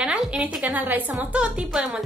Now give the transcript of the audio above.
En este canal realizamos todo tipo de moldes.